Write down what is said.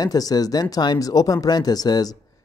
Parenthesis, then times open parenthesis.